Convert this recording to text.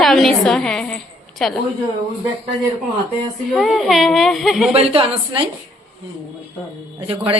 সব নিছো, হ্যাঁ হ্যাঁ, চলো। ওই যে ওই ব্যাগটা যেরকম হাতে আসছিল। হ্যাঁ হ্যাঁ। মোবাইল তো আনাস নাই। আচ্ছা, ঘরে।